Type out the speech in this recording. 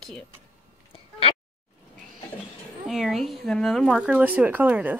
Cute. Here, you got another marker. Let's see what color it is.